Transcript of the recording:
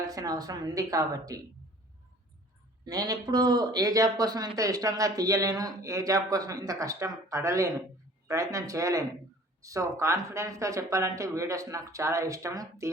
అవసరం ఉంది కాబట్టి. నేను ఎప్పుడూ ఏ జాబ్ కోసం ఇంత ఇష్టంగా తీయలేను, ఏ జాబ్ కోసం ఇంత కష్టం పడలేను, ప్రయత్నం చేయలేను. సో కాన్ఫిడెన్స్గా చెప్పాలంటే వీడియోస్ నాకు చాలా ఇష్టము.